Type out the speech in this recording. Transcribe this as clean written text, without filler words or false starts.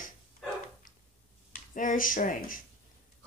Very strange.